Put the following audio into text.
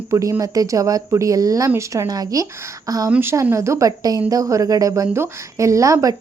ಪುಡಿ ಮತ್ತು ಜವಾತ್ ಪುಡಿ ಎಲ್ಲ ಮಿಶ್ರಣ ಆಗಿ ಆ ಅಂಶ ಅನ್ನೋದು ಬಟ್ಟೆಯಿಂದ ಹೊರಗಡೆ ಬಂದು ಎಲ್ಲ ಬಟ್ಟೆ.